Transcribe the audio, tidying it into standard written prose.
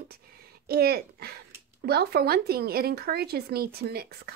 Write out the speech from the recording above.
Well, for one thing, it encourages me to mix